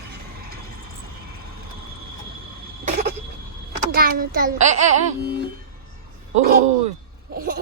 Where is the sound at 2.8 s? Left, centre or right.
Right.